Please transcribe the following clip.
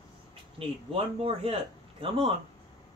Need one more hit. Come on.